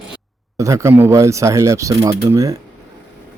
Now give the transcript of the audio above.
থাকা মোবাইল সাহিল অ্যাপসের মাধ্যমে।